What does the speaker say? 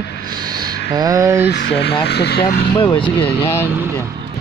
नाक त ट्याम्मै भइसक्यो यहाँ।